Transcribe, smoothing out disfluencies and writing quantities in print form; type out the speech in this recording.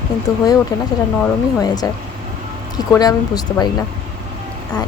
কিন্তু হয়ে ওঠে না, সেটা নরমই হয়ে যায়, কী করে আমি বুঝতে পারি না। আর।